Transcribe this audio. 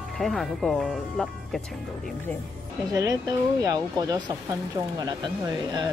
睇下嗰個甩嘅程度點先。其實咧都有過咗10分鐘㗎啦，等佢。